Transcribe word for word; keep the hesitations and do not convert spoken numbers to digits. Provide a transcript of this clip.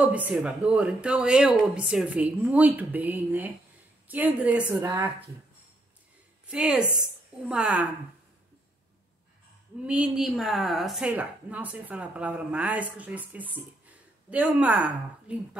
Observadora, então eu observei muito bem, né, que Andressa Urach fez uma mínima, sei lá, não sei falar a palavra mais, que eu já esqueci. Deu uma limpada.